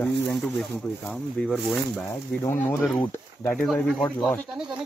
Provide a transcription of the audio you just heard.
We went to Beisumpuikam. We were going back. We don't know the route. That is why we got lost.